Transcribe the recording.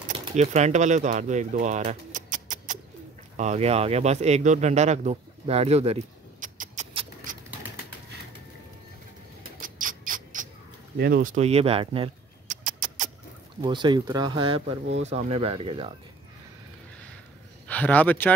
ये फ्रंट वाले उतार दो, एक दो आ रहा है, आ गया आ गया, बस एक दो डंडा रख दो, बैठ जाओ उधर ही। ले दोस्तों ये बैठने वो सही उतरा है, पर वो सामने बैठ गया जाके। हरा बच्चा।